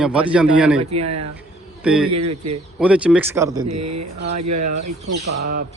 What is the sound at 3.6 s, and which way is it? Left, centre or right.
Speech, right.